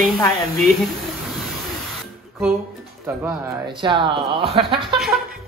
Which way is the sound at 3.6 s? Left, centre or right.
Centre.